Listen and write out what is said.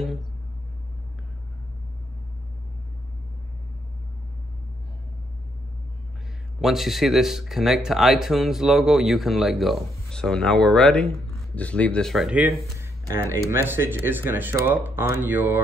Once you see this connect to iTunes logo, you can let go. So now we're ready. Just leave this right here, and a message is going to show up on your